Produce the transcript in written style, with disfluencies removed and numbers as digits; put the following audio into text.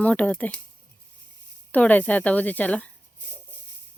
मोठं होतंय. तोडायचं आता उद्याच्याला.